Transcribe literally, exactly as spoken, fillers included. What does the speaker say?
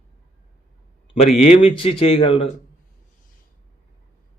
మరి ఏమిచ్చి చేయగలడు?